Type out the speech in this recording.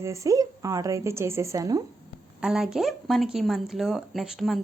చేసి ఆర్డర్ అయితే చేసేసాను. అలాగే మనకి ఈ మంత్లో నెక్స్ట్ మంత్.